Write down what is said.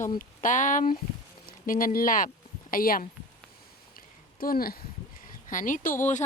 Som tam dengan lap ayam. Tu ha ni tu baru.